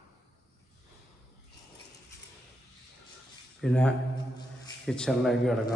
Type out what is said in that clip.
പിന്നെ കിച്ചണിലേക്ക് കിടക്കാം.